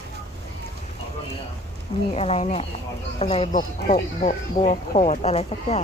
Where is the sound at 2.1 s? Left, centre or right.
Left.